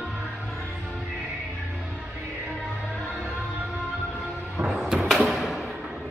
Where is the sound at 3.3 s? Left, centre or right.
Centre.